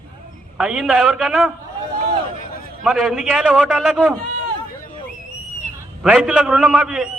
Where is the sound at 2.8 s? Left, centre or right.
Centre.